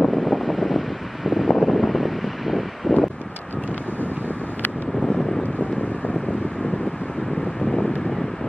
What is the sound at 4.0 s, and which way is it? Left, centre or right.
Vehicle, left.